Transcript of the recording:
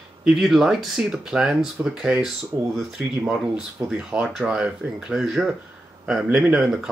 If you'd like to see the plans for the case or the 3D models for the hard drive enclosure, let me know in the